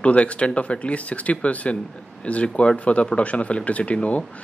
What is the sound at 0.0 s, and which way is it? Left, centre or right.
Speech, left.